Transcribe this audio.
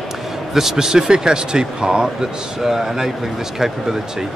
The specific ST part that's enabling this capability